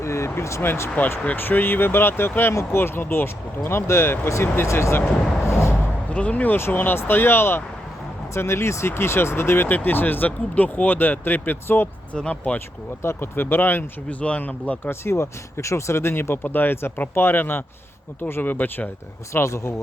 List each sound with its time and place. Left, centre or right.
0.0 s a sound: left
0.9 s speech: left
5.5 s a sound: left
6.1 s speech: centre
12.1 s speech: centre
12.5 s speech: left
14.2 s speech: centre
14.8 s speech: left
19.3 s speech: left